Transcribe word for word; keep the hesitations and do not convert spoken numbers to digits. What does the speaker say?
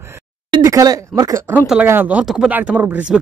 Midda kale, marka runta laga hadlo, horta kubadda cagta mar walba respect.